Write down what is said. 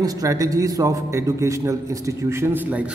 Strategies of educational institutions like